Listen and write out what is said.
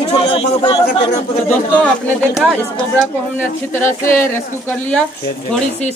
तो दोस्तों आपने देखा इस कोबरा को हमने अच्छी तरह से रेस्क्यू कर लिया। थोड़ी सी।